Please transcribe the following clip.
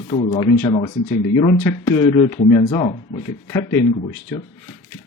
또 로빈 샤마가 쓴 책인데 이런 책들을 보면서 뭐 이렇게 탭되어 있는 거 보이시죠?